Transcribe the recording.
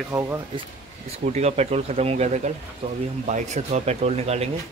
देखा होगा इस स्कूटी का पेट्रोल ख़त्म हो गया था कल, तो अभी हम बाइक से थोड़ा पेट्रोल निकालेंगे।